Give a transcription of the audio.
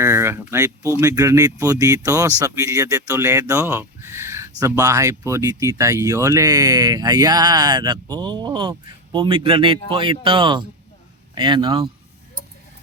May pomegranate po dito sa Villa de Toledo. Sa bahay po ni Tita Yole. Ayan, ako. Pomegranate po ito. Ayan, oh.